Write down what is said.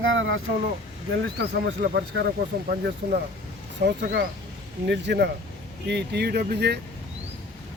తెలంగాణ రాష్ట్రంలో జర్నలిస్టుల సమస్యల పరిష్కారం కోసం పనిచేస్తున్న సంస్థగా నిలిచిన ఈ టీయూడబ్ల్యూజే.